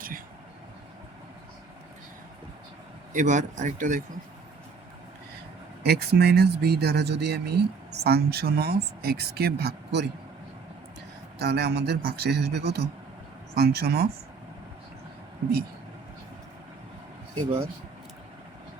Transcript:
এবার আরেকটা দেখো, x minus B দ্বারা যদি আমি ফাংশন অফ এক্সকে ভাগ করি, তাহলে আমাদের ভাগশেষ আসবে কত? Function of B. এবার।